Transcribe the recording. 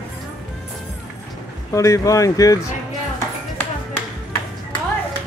What are you buying, kids? What?